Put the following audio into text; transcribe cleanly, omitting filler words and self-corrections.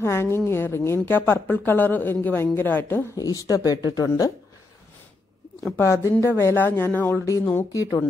ഹാങ്ങിങ് ഇയറിങ് എനിക്ക് ആ പർപ്പിൾ കളർ എനിക്ക് ഭയങ്കരമായിട്ട് ഇഷ്ടപ്പെട്ടിട്ടുണ്ട്. അപ്പോൾ അതിന്റെ വില ഞാൻ ഓൾറെഡി നോക്കിയിട്ടുണ്ട്.